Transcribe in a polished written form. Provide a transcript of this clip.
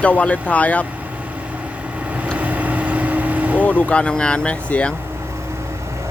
เจ้าวาเลนไทน์ครับ โอ้ ดูการทำงานไหมเสียง